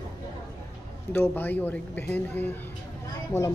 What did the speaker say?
दो भाई और एक बहन है। मौला।